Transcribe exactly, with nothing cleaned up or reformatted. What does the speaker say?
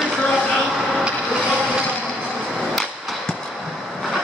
Up now.